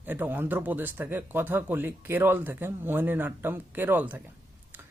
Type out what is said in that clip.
এটা অন্ধ্রপ্রদেশ থেকে, কথাকলি কেরল থেকে, মোহিনীঅট্টম কেরল থেকে।